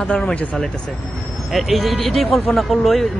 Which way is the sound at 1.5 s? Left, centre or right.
Centre.